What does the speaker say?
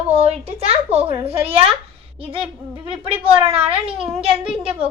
போயிட்டு தான் போகணும், சரியா? இது இப்படி போகிறனால நீங்கள் இங்கேருந்து இங்கே போக.